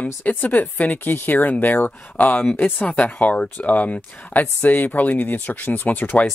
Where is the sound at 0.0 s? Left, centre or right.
Left.